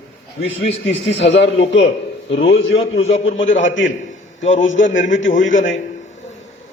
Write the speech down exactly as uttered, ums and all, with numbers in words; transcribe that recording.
वीस वीस तीस तीस हजार लोक रोज जेव्हा तुळजापूरमध्ये राहतील तेव्हा रोजगार निर्मिती होईल का नाही?